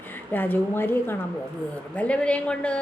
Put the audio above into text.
രാജകുമാരിയെ കാണാൻ പോവാം. വേറെ വല്ലവരെയും കൊണ്ട്.